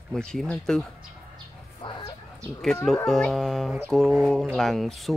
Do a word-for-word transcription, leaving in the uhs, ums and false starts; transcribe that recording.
mười chín tháng tư. Kết lộ uh, cô làng Su.